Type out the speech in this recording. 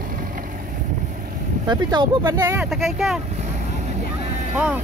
Tapi tak apa pandai kan tangkap ikan. Ha.